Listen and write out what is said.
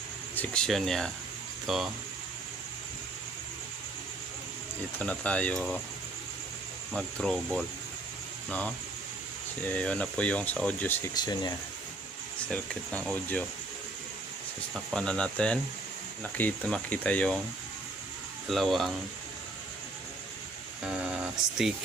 Section niya. Ito. Dito na tayo mag-trouble, no? So, yun na po yung sa audio section niya. Circuit ng audio. So, nakuha na natin. Makita yung dalawang stick.